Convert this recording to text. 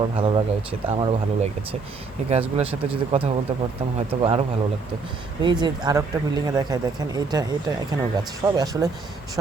ভালো লাগা উচিত, আমারও ভালো লেগেছে। এই গাছগুলোর সাথে যদি কথা বলতে পারতাম হয়তো আরও ভালো লাগতো। এই যে আর একটা বিল্ডিংয়ে দেখায় দেখেন, এটা এটা এখানেও গাছ, সব আসলে।